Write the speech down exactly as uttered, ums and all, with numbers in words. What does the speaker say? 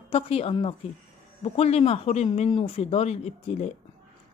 التقي النقي بكل ما حرم منه في دار الابتلاء.